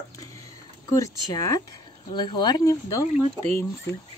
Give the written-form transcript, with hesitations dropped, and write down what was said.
Курчат, легорнів, далматинців.